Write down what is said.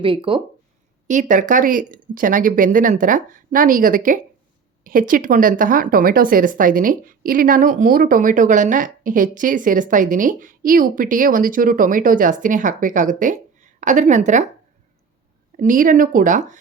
ಬೇಕು. ಈ ತರಕಾರಿ ಚೆನ್ನಾಗಿ ಬೆಂದ ನಂತರ ನಾನೀಗ ಅದಕ್ಕೆ ಹೆಚ್ಚಿಟ್ಕೊಂಡಂತಹ ಟೊಮೆಟೊ ಸೇರಿಸ್ತಾ ಇದ್ದೀನಿ. ಇಲ್ಲಿ ನಾನು 3 ಟೊಮೆಟೊಗಳನ್ನು ಹೆಚ್ಚಿ ಸೇರಿಸ್ತಾ ಇದ್ದೀನಿ. ಈ ಉಪ್ಪಿಟ್ಟಿಗೆ ಒಂದು ಚೂರು ಟೊಮೆಟೊ ಜಾಸ್ತಿನೇ ಹಾಕಬೇಕಾಗುತ್ತೆ. ಅದರ ನಂತರ ನೀರನ್ನು ಕೂಡ.